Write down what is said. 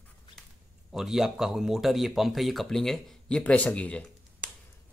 और ये आपका हो मोटर, ये पंप है, ये कपलिंग है, ये प्रेशर गेज है।